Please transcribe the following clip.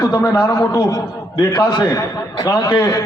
તમને નાનું મોટું દેખાશે, કારણ કે.